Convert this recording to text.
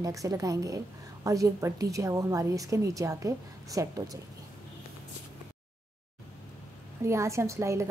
नेक से लगाएंगे और ये पट्टी जो है वो हमारी इसके नीचे आके सेट हो जाएगी। और यहाँ से हम सिलाई लगा।